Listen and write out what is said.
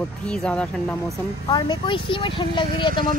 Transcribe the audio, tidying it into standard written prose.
बहुत ही ज़्यादा ठंडा मौसम। और मेरे को इसी में ठंड लग रही है तो मम्मी।